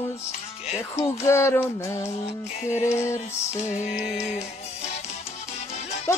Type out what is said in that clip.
Que jugaron al quererse.